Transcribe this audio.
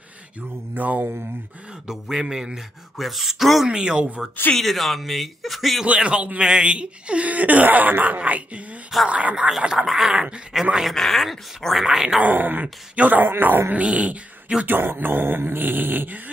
You don't know the women who have screwed me over, cheated on me, belittled me. Who am I? Who am I as a man? Am I a man or am I a gnome? You don't know me. You don't know me.